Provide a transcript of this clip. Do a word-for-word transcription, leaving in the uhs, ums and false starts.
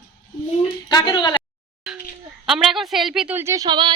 কাকে রোগা? আমরা এখন সেলফি তুলছি সবাই।